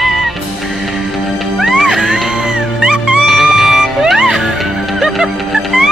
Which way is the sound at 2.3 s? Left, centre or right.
Right.